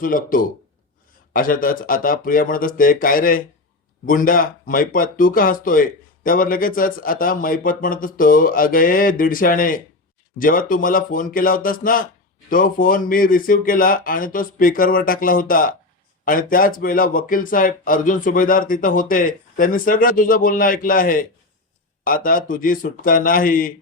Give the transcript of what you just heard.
लागतो. अशातच आता प्रिया म्हणत असते, काय रे गुंडा महिपत, तू का हसतोय? त्यावर लगेचच आता महिपत म्हणत असतो, अगं ए दीडशाणे, जेव्हा तू मला फोन केला होतास ना, तो फोन मी रिसीव्ह केला आणि तो स्पीकरवर टाकला होता आणि त्याच वेळेला वकील साहेब अर्जुन सुभेदार तिथं होते, त्यांनी सगळं तुझं बोलणं ऐकलं आहे. आता तुझी सुटका नाही.